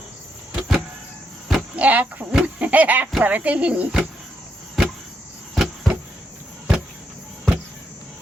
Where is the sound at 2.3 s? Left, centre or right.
Centre.